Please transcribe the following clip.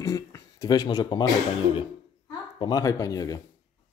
Ty weź może pomachaj pani Ewie. Pomachaj pani Ewie.